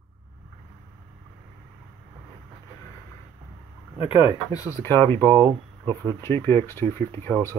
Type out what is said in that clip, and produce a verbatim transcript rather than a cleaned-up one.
Okay, this is the carby bowl of a G P X two fifty Kawasaki.